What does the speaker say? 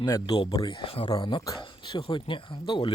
Недобрий ранок сьогодні. Доволі.